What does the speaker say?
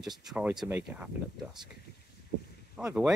Just try to make it happen at dusk. Either way,